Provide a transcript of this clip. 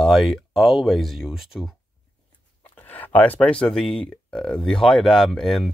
I always used to. I spaced the high dam in.